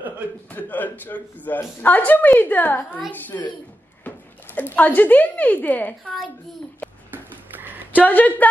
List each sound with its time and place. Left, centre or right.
0.5 s speech: left
4.6 s speech: left
7.1 s a sound: right
7.9 s speech: left